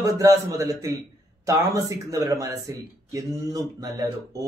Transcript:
ഭദ്രാസമതലത്തിൽ താമസിക്കുന്നവരുടെ മനസ്സിൽ എന്നും നല്ലൊരു